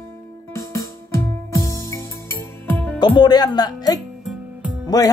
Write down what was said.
Có model là X12.